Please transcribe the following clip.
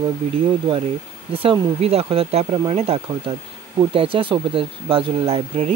व्हिडिओद्वारे जसं मूवी दाखवतात त्याप्रमाणे दाखवतात. त्याच्यासोबतच बाजूला लायब्ररी.